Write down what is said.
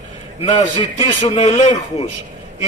Να ζητήσουν ελέγχους.